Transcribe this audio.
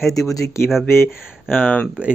দিব যে কীভাবে।